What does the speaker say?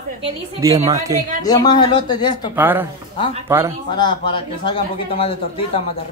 Que dice 10 más que. 10 más elotes de esto. Para. ¿Ah? Para. Para que salga un poquito más de tortita, más de.